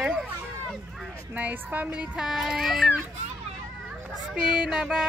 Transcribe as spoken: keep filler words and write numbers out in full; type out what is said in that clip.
Nice family time. Spin around.